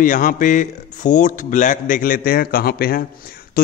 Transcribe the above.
यहाँ पे fourth black देख लेते हैं कहाँ पे है। तो।